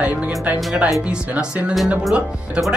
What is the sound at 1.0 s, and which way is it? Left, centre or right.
Speech, centre.